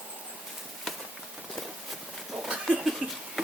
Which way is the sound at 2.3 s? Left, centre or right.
Centre.